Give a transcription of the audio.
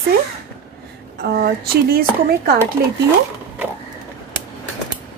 से चिलीज़ को मैं काट लेती हूँ।